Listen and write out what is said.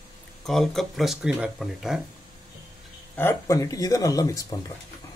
1/4 cup fresh cream add பண்ணிட்டேன். Add பண்ணிவிட்டு இதை நல்லா மிக்ஸ் பண்ணுறேன்.